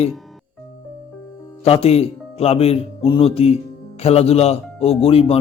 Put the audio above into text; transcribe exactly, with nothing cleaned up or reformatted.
তাতে ক্লাবের উন্নতি, খেলাধুলা ও গরিব।